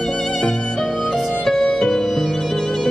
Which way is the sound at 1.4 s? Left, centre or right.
Centre.